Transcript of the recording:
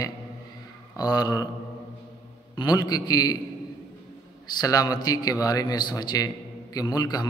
और मुल्क की सलामती के बारे में सोचें कि मुल्क।